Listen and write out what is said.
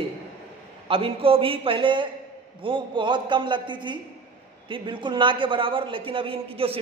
अब इनको भी पहले भूख बहुत कम लगती थी, ठीक, बिल्कुल ना के बराबर, लेकिन अभी इनकी जो।